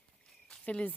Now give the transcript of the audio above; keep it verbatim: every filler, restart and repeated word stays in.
Feliz.